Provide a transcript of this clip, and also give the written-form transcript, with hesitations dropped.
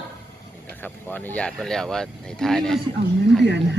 นี่นะครับขออนุญาตเพิ่นแล้วว่าให้ถ่ายเนี่ย สิเอาเงินเดือน